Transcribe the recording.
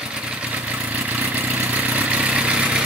(no speech)